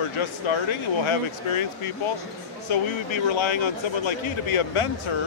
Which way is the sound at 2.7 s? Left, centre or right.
Left.